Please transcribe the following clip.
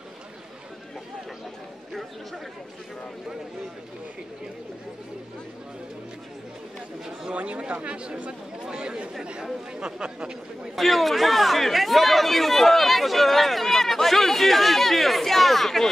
Ну, они вот так. Делал вообще? Я удар, что в жизни сделал?